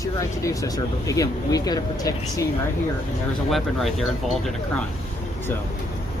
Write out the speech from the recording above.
Your right to do so, sir. But again, we've got to protect the scene right here, and there is a weapon right there involved in a crime. So.